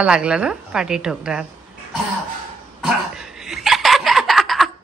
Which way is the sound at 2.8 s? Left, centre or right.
Centre.